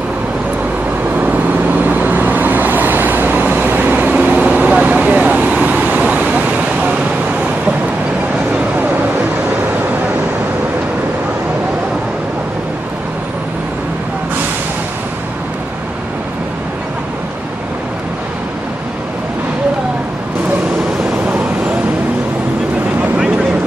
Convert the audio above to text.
(no speech)